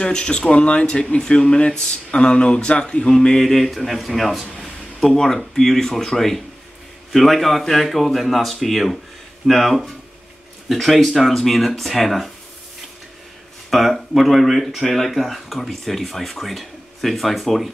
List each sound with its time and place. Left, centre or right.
0.0 s speech: left; by 12.3 s centre
13.7 s speech: centre